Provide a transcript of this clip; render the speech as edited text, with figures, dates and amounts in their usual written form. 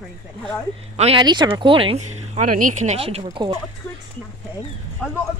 Hello? I mean, at least I'm recording. I don't need connection to record. A lot of twig snapping. A lot of.